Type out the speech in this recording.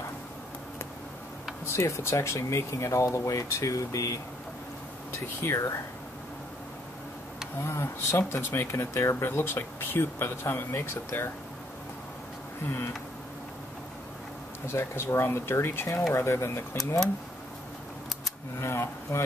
Let's see if it's actually making it all the way to here. Something's making it there, but it looks like puke by the time it makes it there. Is that because we're on the dirty channel rather than the clean one? No. Well,